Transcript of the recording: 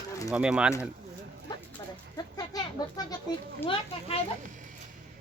งัวแม่มัน แท้ๆเบิดทั้งกระติกเงือกกระไข่เบิด